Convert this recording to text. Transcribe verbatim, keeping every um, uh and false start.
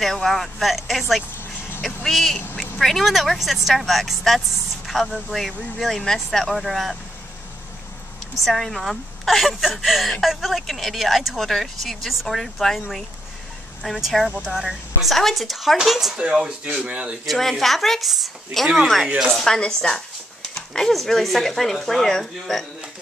They won't, but it's like, if we, for anyone that works at Starbucks, that's probably, we really messed that order up. I'm sorry, Mom. I feel, okay. I feel like an idiot. I told her. She just ordered blindly. I'm a terrible daughter. So I went to Target. They always do, man. They give Joann me they Fabrics, and Walmart give me the, uh, just to find this stuff. I just really suck at finding Play-Doh, but.